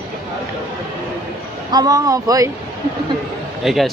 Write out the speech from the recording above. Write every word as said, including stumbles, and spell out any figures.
Ngomong, boy. Hey guys.